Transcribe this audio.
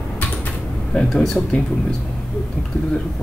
É, então esse é o templo mesmo. O templo deles era.